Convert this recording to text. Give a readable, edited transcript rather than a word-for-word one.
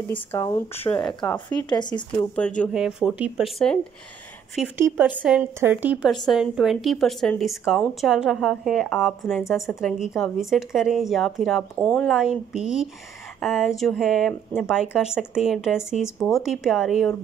Discount काफ़ी dresses के ऊपर जो है 40%, 50%, 30%, 20% डिस्काउंट चल रहा है। आप बोनांज़ा सतरंगी का विज़िट करें या फिर आप ऑनलाइन भी जो है बाय कर सकते हैं ड्रेसेस। बहुत ही प्यारे और।